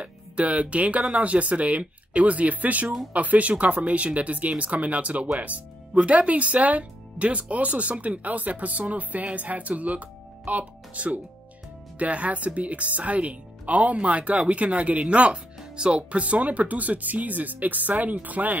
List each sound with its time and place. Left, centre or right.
0.0 s speech: right
8.2 s speech: right